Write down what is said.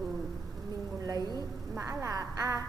Mình muốn lấy mã là A.